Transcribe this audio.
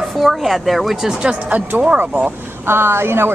Forehead there, which is just adorable. You know,